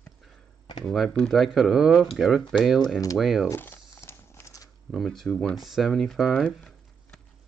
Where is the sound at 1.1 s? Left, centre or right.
Centre.